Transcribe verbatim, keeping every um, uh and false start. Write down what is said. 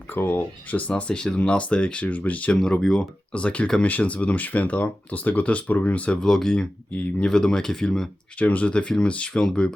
Koło szesnastej, siedemnastej, jak się już będzie ciemno robiło. Za kilka miesięcy będą święta, to z tego też porobimy sobie vlogi i nie wiadomo jakie filmy. Chciałem, żeby te filmy z świąt były.